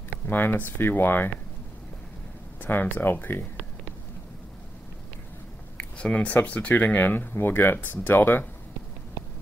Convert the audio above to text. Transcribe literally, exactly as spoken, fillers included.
Minus phi y times L P. So then substituting in, we'll get delta.